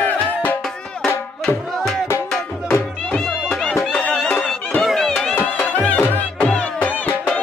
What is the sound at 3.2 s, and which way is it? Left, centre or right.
Music, centre.